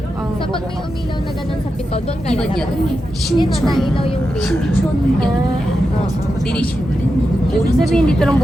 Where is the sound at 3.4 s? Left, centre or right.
Centre.